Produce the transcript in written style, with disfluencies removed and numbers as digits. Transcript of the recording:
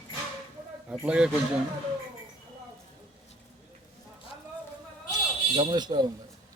అట్లాగే కొంచెం గమనిస్తూ ఉంది.